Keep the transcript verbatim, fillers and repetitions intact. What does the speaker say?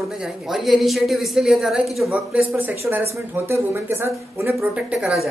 जाएंगे। और ये इनिशिएटिव इसलिए लिया जा रहा है कि जो वर्क प्लेस पर सेक्सुअल हैरेसमेंट होते हैं वुमेन के साथ, उन्हें प्रोटेक्ट करा जाए।